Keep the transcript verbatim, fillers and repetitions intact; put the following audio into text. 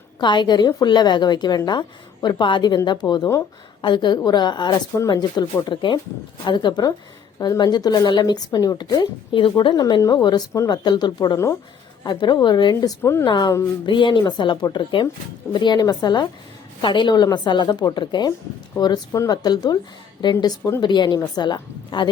காய்கறியும் ஃபுல்லாக வேக வைக்க வேண்டாம், ஒரு பாதி வெந்தால் போதும். அதுக்கு ஒரு அரை ஸ்பூன் மஞ்சத்தூள் போட்டிருக்கேன். அதுக்கப்புறம் அது மஞ்சத்தூளை நல்லா மிக்ஸ் பண்ணி விட்டுட்டு இது கூட நம்ம இனிமேல் ஒரு ஸ்பூன் வத்தல் தூள் போடணும். அப்புறம் ஒரு ரெண்டு ஸ்பூன் நான் பிரியாணி மசாலா போட்டிருக்கேன். பிரியாணி மசாலா கடையில் உள்ள மசாலா தான் போட்டிருக்கேன். ஒரு ஸ்பூன் வத்தல் தூள், ரெண்டு ஸ்பூன் பிரியாணி மசாலா. அதை.